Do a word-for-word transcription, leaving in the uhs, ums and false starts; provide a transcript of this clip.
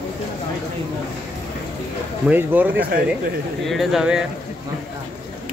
महेश गोर दिसतोय रे. येडे जावे.